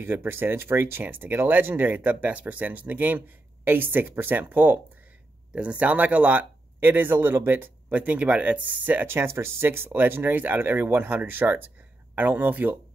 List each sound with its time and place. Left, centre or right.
0.0 s speech: right
5.5 s speech: centre